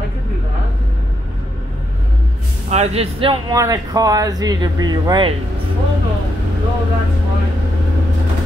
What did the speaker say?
I can do that. I just don't want to cause you to be late. Oh, no. No, that's fine.